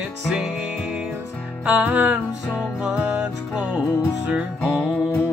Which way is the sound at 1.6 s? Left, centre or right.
Right.